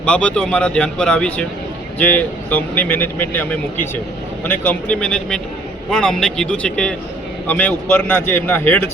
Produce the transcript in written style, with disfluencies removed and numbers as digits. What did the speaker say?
બાબતો અમારા ધ્યાન પર આવી છે, જે કંપની મેનેજમેન્ટને અમે મૂકી છે અને કંપની મેનેજમેન્ટ પણ અમને કીધું છે કે અમે ઉપરના જે એમના હેડ.